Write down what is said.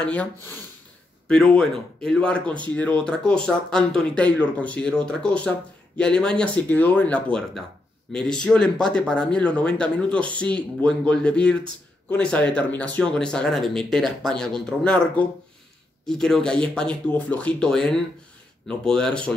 Pero bueno, el VAR consideró otra cosa, Anthony Taylor consideró otra cosa y Alemania se quedó en la puerta. ¿Mereció el empate para mí en los 90 minutos? Sí, buen gol de Wirtz, con esa determinación, con esa gana de meter a España contra un arco. Y creo que ahí España estuvo flojito en no poder soltar.